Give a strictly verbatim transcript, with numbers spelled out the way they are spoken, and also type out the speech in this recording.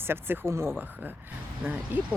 В цих умовах. Е, І